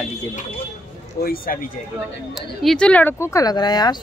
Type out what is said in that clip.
कोई सा भी जैकेट। ये तो लड़कों का लग रहा है यार।